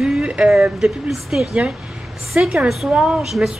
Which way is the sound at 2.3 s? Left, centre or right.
Centre.